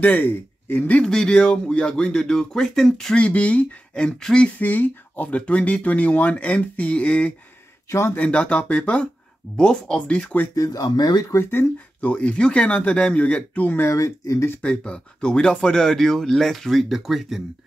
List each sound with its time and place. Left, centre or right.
0.0 s speech: left
1.0 s speech: centre
3.2 s speech: left
4.6 s speech: left
7.9 s speech: left
8.2 s speech: left
10.5 s speech: left
11.3 s speech: left
12.0 s speech: left
13.8 s speech: left
14.6 s speech: centre